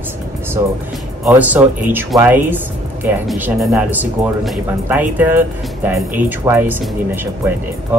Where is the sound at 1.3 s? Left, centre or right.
Centre.